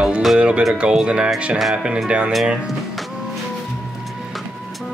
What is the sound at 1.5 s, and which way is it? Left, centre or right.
Speech, centre.